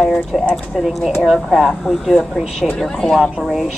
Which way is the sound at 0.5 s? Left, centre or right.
Centre.